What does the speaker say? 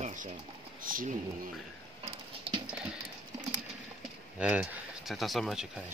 哎，再到上面去看一下。